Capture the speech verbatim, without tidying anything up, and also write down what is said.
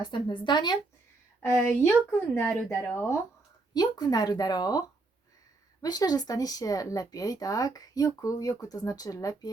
Następne zdanie. E, よくなるだろう. よくなるだろう. Myślę, że stanie się lepiej, tak? よく, よく to znaczy lepiej.